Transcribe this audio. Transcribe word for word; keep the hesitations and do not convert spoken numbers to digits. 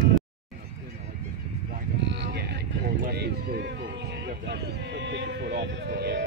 In like the wind up Yeah, or lefties throw the first. You have to actually take your foot off and throw it over.